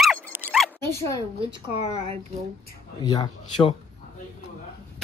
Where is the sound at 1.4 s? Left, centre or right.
Centre.